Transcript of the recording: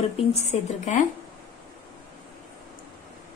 ஒரு பிஞ்ச் சேர்த்துருக்கேன்.